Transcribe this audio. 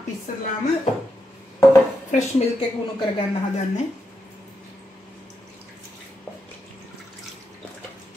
ඉස්සරලාම fresh milk එක උණු කරගන්න හදන්නේ.